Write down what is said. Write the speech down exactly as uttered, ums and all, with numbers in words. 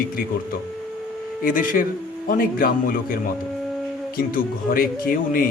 বিক্রি করত, এদেশের অনেক গ্রাম্য লোকের মতো। কিন্তু ঘরে কেউ নেই।